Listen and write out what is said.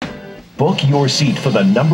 Book your seat for the number